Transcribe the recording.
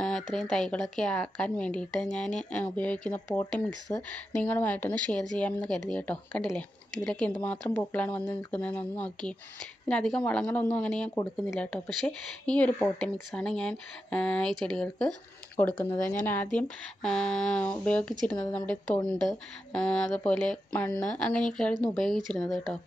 ഇത്രയും തൈകളൊക്കെ ആക്കാൻ വേണ്ടിയിട്ട് ഞാൻ ഉപയോഗിക്കുന്ന പോട്ടി മിക്സ് നിങ്ങളുമായിട്ടൊന്ന് ഷെയർ ചെയ്യാമെന്ന് കരുതി കേട്ടോ. കണ്ടില്ലേ, ഇതിലൊക്കെ എന്തുമാത്രം പൂക്കളാണ് വന്ന് നിൽക്കുന്നതെന്നൊന്ന് നോക്കി. ഇതിനധികം വളങ്ങളൊന്നും അങ്ങനെ ഞാൻ കൊടുക്കുന്നില്ല കേട്ടോ. പക്ഷേ ഈ ഒരു പോട്ടി മിക്സാണ് ഞാൻ ഈ ചെടികൾക്ക് കൊടുക്കുന്നത്. ഞാൻ ആദ്യം ഉപയോഗിച്ചിരുന്നത് നമ്മുടെ തൊണ്ട്, അതുപോലെ മണ്ണ്, അങ്ങനെയൊക്കെയായിരുന്നു ഉപയോഗിച്ചിരുന്നത് കേട്ടോ.